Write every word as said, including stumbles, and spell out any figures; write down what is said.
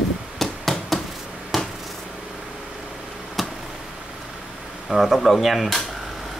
Rồi tốc độ nhanh.